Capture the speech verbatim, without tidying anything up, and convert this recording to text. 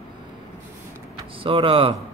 써라.